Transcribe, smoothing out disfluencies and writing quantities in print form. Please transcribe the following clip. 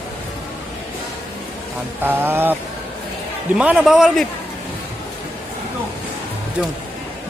Mantap. Di mana bawal, Bib? Ujung.